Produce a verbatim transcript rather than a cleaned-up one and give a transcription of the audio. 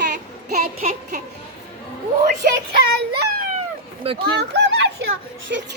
T T T. Bu şekerler. Bakayım. Arkadaşlar şeker.